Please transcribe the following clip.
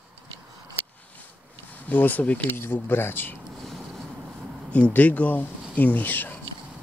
Było sobie kiedyś dwóch braci. Indygo i Misza.